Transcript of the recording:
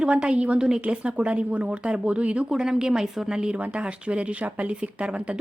ಇರುವಂತಹ ಈ ಒಂದು ನೆಕ್ಲೆಸ್ನ ಕೂಡ ನೀವು ನೋಡ್ತಾ ಇರ್ಬೋದು. ಇದು ಕೂಡ ನಮಗೆ ಮೈಸೂರಿನಲ್ಲಿ ಇರುವಂತಹ ಹರ್ಷ್ ಜ್ಯುವೆಲರಿ ಶಾಪಲ್ಲಿ ಸಿಗ್ತಾ ಇರುವಂಥದ್ದು.